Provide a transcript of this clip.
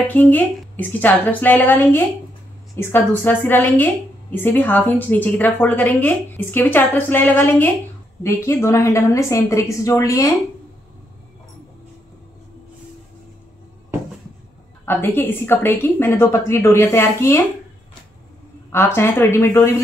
रखेंगे, इसकी चारों तरफ सिलाई लगा लेंगे। इसका दूसरा सिरा लेंगे, इसे भी हाफ इंच नीचे की तरफ फोल्ड करेंगे, इसके भी चारों तरफ सिलाई लगा लेंगे। देखिए दोनों हैंडल हमने सेम तरीके से जोड़ लिए हैं। अब देखिए इसी कपड़े की मैंने दो पतली डोरियां तैयार की हैं। आप चाहें तो रेडीमेड डोरी भी